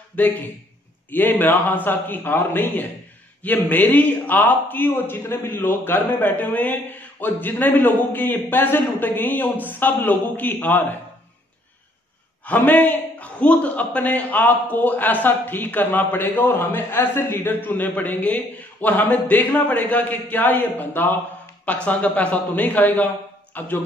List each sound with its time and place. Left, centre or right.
0.1 s a man's voice: left
12.4 s a man's voice: left